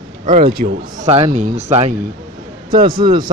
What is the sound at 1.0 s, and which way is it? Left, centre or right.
Speech, right.